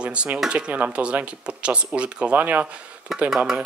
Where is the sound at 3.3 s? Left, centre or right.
Centre.